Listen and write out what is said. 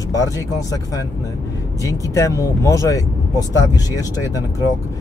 bardziej konsekwentny. Dzięki temu może postawisz jeszcze jeden krok.